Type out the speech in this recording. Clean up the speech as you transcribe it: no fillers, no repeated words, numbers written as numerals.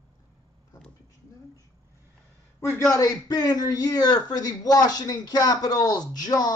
We've got a banner year for the Washington Capitals, John.